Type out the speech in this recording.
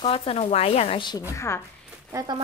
ก็สโนไวท์อย่างละชิ้นค่ะเราจะมา